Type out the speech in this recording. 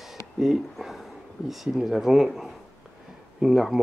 Et ici, nous avons une armoire.